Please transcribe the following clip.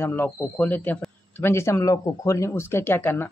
हम लॉक को खोल लेते हैं। तो फ्रेंड जैसे हम लॉक को खोल लें उसका क्या करना,